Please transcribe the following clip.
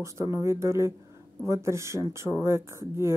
Установи дали вътрешен човек ги е.